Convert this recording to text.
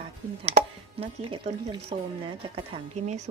ขึ้นค่ะ เมื่อกี้จากต้นที่โทรมๆนะจากกระถางที่ไม่ส